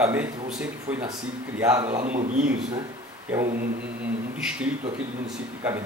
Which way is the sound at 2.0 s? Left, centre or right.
Right.